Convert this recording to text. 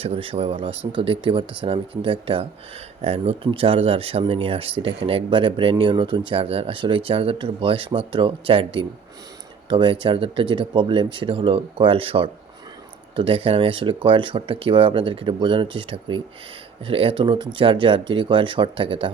আশা করি সবাই ভালো আছেন। তো দেখতে পারতেছেন আমি কিন্তু একটা নতুন চার্জার সামনে নিয়ে আসছি। দেখেন একবারে ব্র্যান্ড নিউ নতুন চার্জার। আসলে এই চার্জারটার বয়স মাত্র 4 দিন। তবে চার্জারটা যেটা প্রবলেম সেটা হলো কয়েল শর্ট। তো দেখেন আমি আসলে কয়েল শর্টটা কীভাবে আপনাদেরকে একটু বোঝানোর চেষ্টা করি। আসলে এত নতুন চার্জার যদি কয়েল শর্ট থাকে তাহলে।